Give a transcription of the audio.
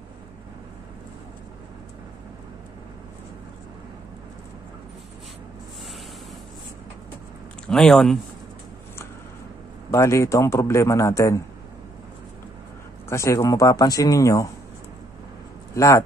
Ngayon, bali ito ang problema natin. Kasi kung mapapansin niyo, lahat.